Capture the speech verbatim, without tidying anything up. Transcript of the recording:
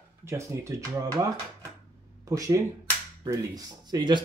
Just need to draw back, push in, release. So you just